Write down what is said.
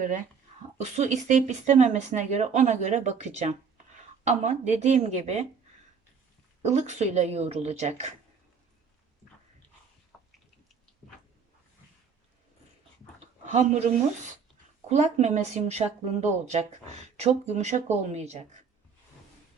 Göre, su isteyip istememesine göre ona göre bakacağım. Ama dediğim gibi ılık suyla yoğrulacak. Hamurumuz kulak memesi yumuşaklığında olacak. Çok yumuşak olmayacak.